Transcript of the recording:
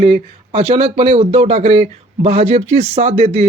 अचानकपणे उद्धव ठाकरे भाजपची साथ देतील.